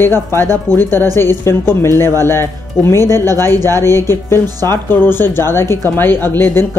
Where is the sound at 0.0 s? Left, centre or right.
Left.